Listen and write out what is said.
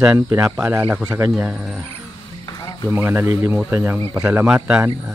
Minsan, pinapaalala ko sa kanya yung mga nalilimutan niyang pasalamatan.